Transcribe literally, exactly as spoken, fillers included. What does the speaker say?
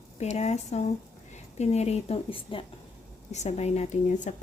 Pirasong piniritong isda. Isabay natin yan sa